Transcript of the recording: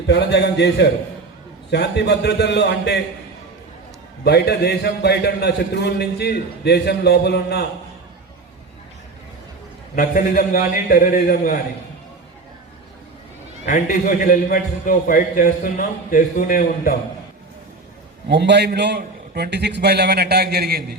ప్రాణత్యాగం చేశారు. శాంతి భద్రతల్లో అంటే బయట దేశం బయట ఉన్న శత్రువుల నుంచి దేశం లోపల ఉన్న నక్సలిజం కానీ టెర్రరిజం కానీ యాంటీ సోషల్ ఎలిమెంట్స్తో ఫైట్ చేస్తున్నాం, చేస్తూనే ఉంటాం. ముంబైలో 26/11 అటాక్ జరిగింది.